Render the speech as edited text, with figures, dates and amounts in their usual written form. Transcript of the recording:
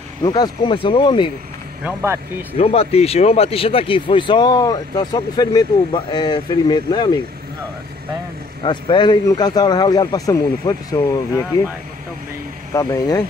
No caso, como é seu nome, amigo? João Batista. João Batista. João Batista tá aqui, tá só com ferimento, né, amigo? Não, as pernas. As pernas, e no caso tá ligado pra SAMU, não foi, pro senhor vir aqui? Mas eu tô bem. Tá bem, né?